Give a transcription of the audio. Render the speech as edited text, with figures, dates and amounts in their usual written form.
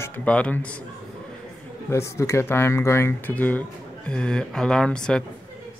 The buttons. Let's look at, I'm going to do alarm set.